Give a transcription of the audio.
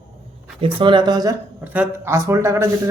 X সমান এত হাজার, অর্থাৎ আসল টাকাটা যেটা।